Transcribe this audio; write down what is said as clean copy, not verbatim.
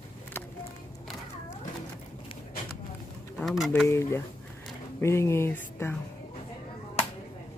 Tan bella. Miren esta.